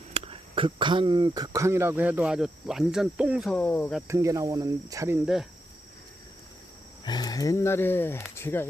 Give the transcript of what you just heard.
극황이라고 해도 아주 완전 똥서 같은 게 나오는 자리인데, 옛날에 제가.